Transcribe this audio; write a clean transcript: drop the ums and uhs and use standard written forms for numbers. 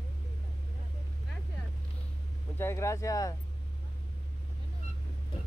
Gracias. Muchas gracias.